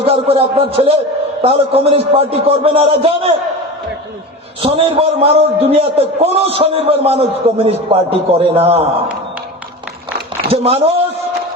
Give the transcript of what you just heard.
রোজগার করে আপনার ছেলে, তাহলে কমিউনিস্ট পার্টি করবে না, এরা জানে। স্বনির্ভর মানুষ দুনিয়াতে কোন স্বনির্ভর মানুষ কমিউনিস্ট পার্টি করে না। যে মানুষ।